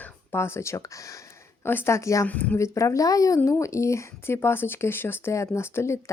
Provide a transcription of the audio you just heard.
пасочок. Ось так я відправляю. Ну і ці пасочки, що стоять на столі,